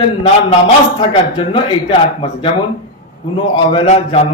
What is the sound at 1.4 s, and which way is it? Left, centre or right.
A man's voice, left.